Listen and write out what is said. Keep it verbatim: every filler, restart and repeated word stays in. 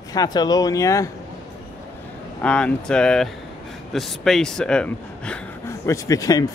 Catalonia and uh, the space um, which became